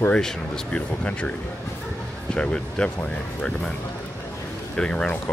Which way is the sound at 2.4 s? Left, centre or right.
Centre.